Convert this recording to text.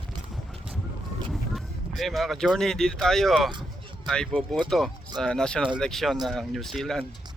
Okay mga ka-journey, dito tayo. Tayo boboto sa national election ng New Zealand.